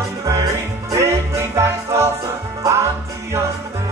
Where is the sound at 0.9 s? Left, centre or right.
Right.